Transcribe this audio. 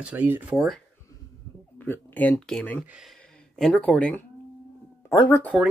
That's what I use it for. And gaming. And recording. Aren't recording